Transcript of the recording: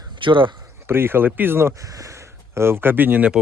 Вчора приїхали пізно, в кабіні не